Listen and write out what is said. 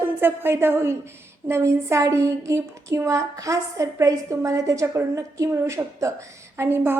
तुमचा फायदा होईल. नवीन साडी, गिफ्ट किंवा खास सरप्राईज तुम्हाला त्याच्याकडून नक्की मिळू शकतं. आणि भाव.